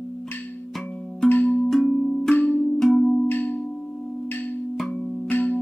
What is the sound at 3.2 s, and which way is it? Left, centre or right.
Music, left.